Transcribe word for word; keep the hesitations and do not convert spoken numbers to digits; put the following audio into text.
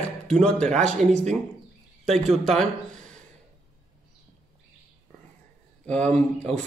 Do not rush anything. Take your time. Um, hou.